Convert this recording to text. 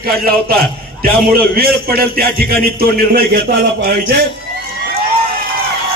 काढला होता. त्यामुळं वेळ पडेल त्या ठिकाणी तो निर्णय घेता आला पाहिजे.